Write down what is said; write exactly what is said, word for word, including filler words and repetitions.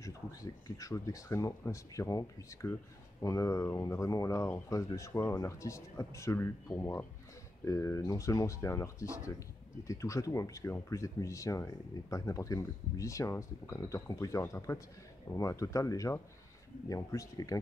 Je trouve que c'est quelque chose d'extrêmement inspirant puisque on a, on a vraiment là en face de soi un artiste absolu pour moi. Et non seulement c'était un artiste qui était touche à tout, hein, puisque en plus d'être musicien, et, et pas n'importe quel musicien, hein, c'était donc un auteur, compositeur, interprète, vraiment la totale déjà, et en plus c'était quelqu'un